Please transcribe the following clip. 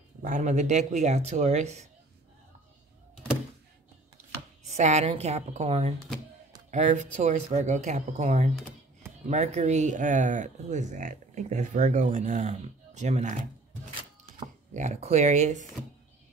Bottom of the deck, we got Taurus, Saturn, Capricorn, Earth, Taurus, Virgo, Capricorn, Mercury, who is that? I think that's Virgo and Gemini. We got Aquarius.